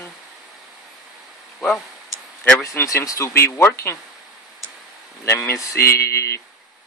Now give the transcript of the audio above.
Well, everything seems to be working. Let me see.